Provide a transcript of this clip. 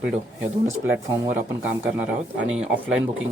रॅपिडो या दोनच प्लॅटफॉर्मवर आपण काम करणार आहोत आणि ऑफलाईन बुकिंग.